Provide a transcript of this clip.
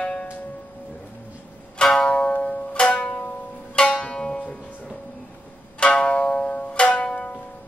寝られない。音楽書いてますから。